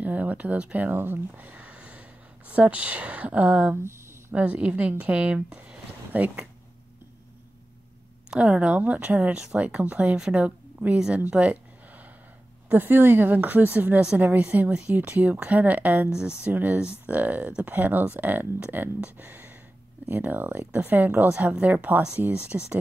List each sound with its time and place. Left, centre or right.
0.0 s speech: right
0.9 s speech: right
8.3 s a woman's voice: centre
12.7 s a woman's voice: right
16.1 s speech: centre
16.5 s a woman's voice: right